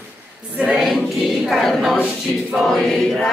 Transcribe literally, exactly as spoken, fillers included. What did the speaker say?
Z ręki i karności Twojej.